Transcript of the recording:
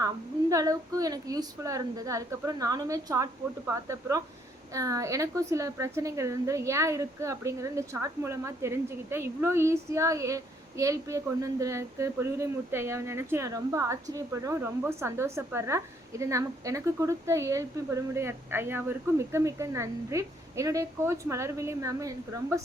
அந்த அளவுக்கு எனக்கு யூஸ்ஃபுல்லாக இருந்தது. அதுக்கப்புறம் நானுமே சார்ட் போட்டு பார்த்தப்புறம் எனக்கும் சில பிரச்சனைகள் இருந்து ஏன் இருக்குது அப்படிங்கிறத இந்த சார்ட் மூலமாக தெரிஞ்சுக்கிட்டேன். இவ்வளோ ஈஸியாக ஏஎல்பியை கொண்டு வந்ததுக்கு பொறிவுரைமூர்த்தி ஐயாவை நினச்சி நான் ரொம்ப ஆச்சரியப்படுறேன், ரொம்ப சந்தோஷப்படுறேன். இது எனக்கு கொடுத்த ஏஎல்பி பொறிமுறை ஐயாவிற்கும் மிக்க மிக்க நன்றி. என்னுடைய கோச் மலர்விழி மேம் எனக்கு ரொம்ப.